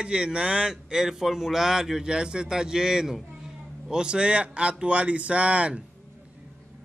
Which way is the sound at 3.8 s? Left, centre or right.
Centre.